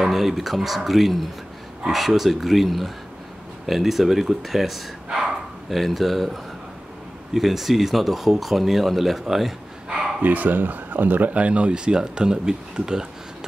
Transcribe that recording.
Cornea, it becomes green. It shows a green, and this is a very good test. And you can see it's not the whole cornea on the left eye. It's on the right eye now. You see I turn a bit to the